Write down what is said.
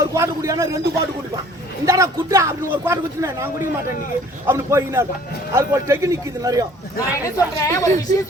ஒரு குவாட்டர் குடியானா ரெண்டு குவாட்டர் குடிப்பான். இந்தாடா குட்ரா அப்படின்னு ஒரு குவாட்டர் குடிச்சுனா நான் குடிக்க மாட்டேன் இன்னைக்கு அப்படின்னு போயினா இருப்பான். அது போல டெக்னிக் இது நிறைய. நான் என்ன சொல்றேன், ஒரு விஷயம்.